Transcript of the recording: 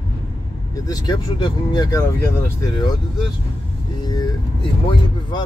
Γιατί σκέψου ότι έχουμε μια καραβιά δραστηριότητες, η μόνη επιβάρυνση.